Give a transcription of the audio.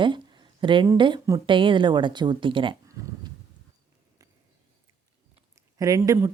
2 முட்டையை இதில் உடச்சி ஊற்றிக்கிறேன். 2.